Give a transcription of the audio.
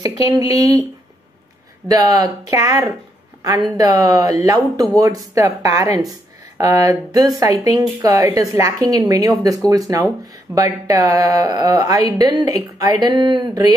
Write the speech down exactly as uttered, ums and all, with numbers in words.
Secondly, the care and the love towards the parents. Uh, this I think uh, it is lacking in many of the schools now. But uh, uh, I didn't I didn't.